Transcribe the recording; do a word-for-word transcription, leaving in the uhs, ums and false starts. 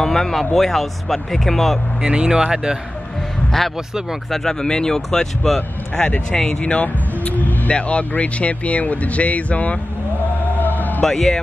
I'm at my boy house, about to pick him up, and you know I had to, I have one slipper on because I drive a manual clutch, but I had to change, you know, that all gray Champion with the J's on. But yeah.